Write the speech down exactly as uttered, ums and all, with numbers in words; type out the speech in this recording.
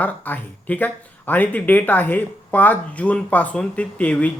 आहे. ठीक आहे. आणि ती डेट आहे पाच जूनपासून ते तेवीस.